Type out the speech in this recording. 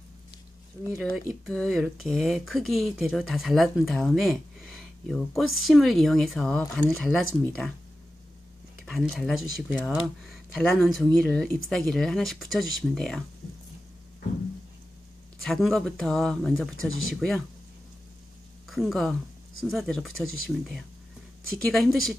종이를 잎을 이렇게 크기대로 다 잘라둔 다음에 요 꽃심을 이용해서 반을 잘라줍니다. 이렇게 반을 잘라주시고요. 잘라놓은 종이를 잎사귀를 하나씩 붙여주시면 돼요. 작은 거부터 먼저 붙여주시고요. 큰 거 순서대로 붙여주시면 돼요. 짓기가 힘드실